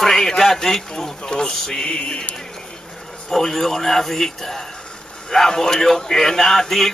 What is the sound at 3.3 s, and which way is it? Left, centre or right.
Speech, centre.